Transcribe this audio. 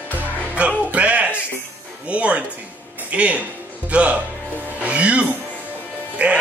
The best warranty in the U.S.